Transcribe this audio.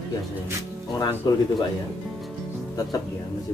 Biasanya ngerangkul gitu, Pak, ya. Tetap ya masih.